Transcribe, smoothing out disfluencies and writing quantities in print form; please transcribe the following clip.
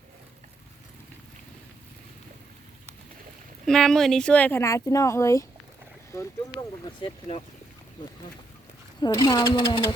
มามือนี้ช่วยขนาดพี่น้องเอ้ย โดนจุ้มลงบนเซ็ตพี่น้อง รถมาบ่แม่นรถ